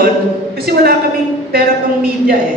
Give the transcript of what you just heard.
Kasi wala kaming pera pang media eh.